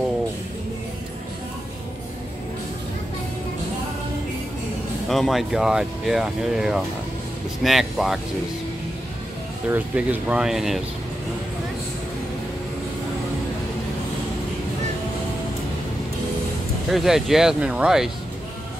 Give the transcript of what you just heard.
Oh my God, yeah. The snack boxes. They're as big as Brian is. Here's that jasmine rice.